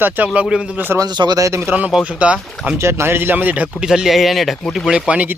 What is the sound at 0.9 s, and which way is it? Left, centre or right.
Speech, right.